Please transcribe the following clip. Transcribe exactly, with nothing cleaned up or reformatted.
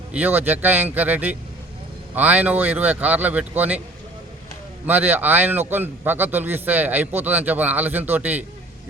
ఈ యొక్క జక్కా వెంకరెడ్డి ఆయన ఓ ఇరవై కార్లు పెట్టుకొని మరి ఆయనను ఒక్క పక్క తొలగిస్తే అయిపోతుందని చెప్పిన ఆలోచనతోటి.